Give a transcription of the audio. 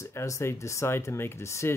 As they decide to make a decision.